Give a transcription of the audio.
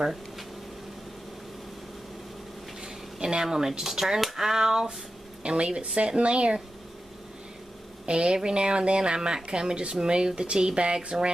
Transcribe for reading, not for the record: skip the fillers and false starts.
And I'm going to just turn my eye off and leave it sitting there. Every now and then I might come and just move the tea bags around.